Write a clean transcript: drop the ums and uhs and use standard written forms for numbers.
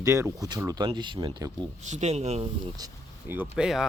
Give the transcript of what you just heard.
그대로 고철로 던지시면 되고, 수대는 이거 빼야.